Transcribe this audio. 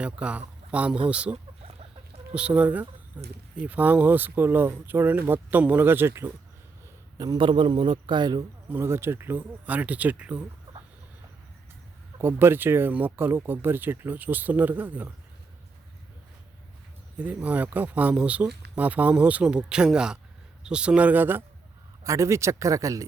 యొక్క farm house చూస్తున్నారుగా. ఈ ఫామ్ హౌస్లో చూడండి, మొత్తం మునగ చెట్లు, నెంబర్ 1 మునక్కాయలు, మునగ చెట్లు, అరటి చెట్లు, కొబ్బరి మొక్కలు, కొబ్బరి చెట్లు చూస్తున్నారుగా. ఇది మా యొక్క ఫామ్ హౌస్. మా ఫామ్ హౌస్లో ముఖ్యంగా చూస్తున్నారు కదా, అడవి చక్కెర కల్లి.